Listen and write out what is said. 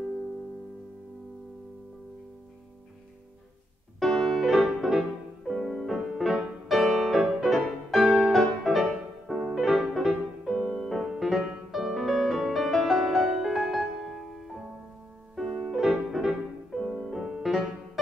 (no speech)